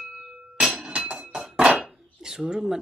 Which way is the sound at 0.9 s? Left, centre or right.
Right.